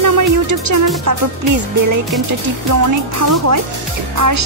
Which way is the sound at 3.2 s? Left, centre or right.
Right.